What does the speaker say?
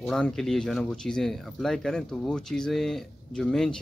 उड़ान के लिए जो है ना वो चीज़ें अप्लाई करें। तो वो चीज़ें जो मेन।